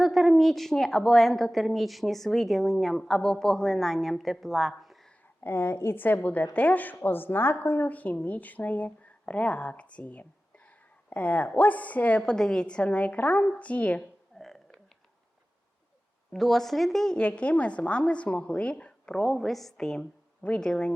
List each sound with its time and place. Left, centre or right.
0.0 s a woman's voice: centre
5.4 s a woman's voice: left
6.2 s speech: left
12.2 s a woman's voice: centre
14.3 s a sound: centre
16.3 s a woman's voice: centre
17.2 s a woman's voice: left
19.2 s a woman's voice: centre